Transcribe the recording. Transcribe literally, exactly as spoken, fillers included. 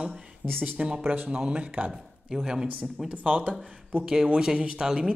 De sistema operacional no mercado. Eu realmente sinto muito falta, porque hoje a gente está limitado.